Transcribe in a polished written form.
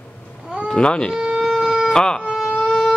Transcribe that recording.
何？あ。